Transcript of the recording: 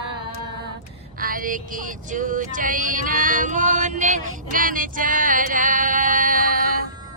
আর কিছু চাই না মনে গান ছাড়া।